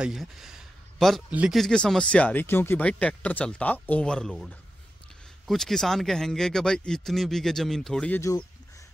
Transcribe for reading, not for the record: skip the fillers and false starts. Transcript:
है, पर लीकेज की समस्या आ रही क्योंकि भाई ट्रैक्टर चलता ओवरलोड। कुछ किसान कहेंगे कि भाई इतनी बीघे जमीन थोड़ी है जो।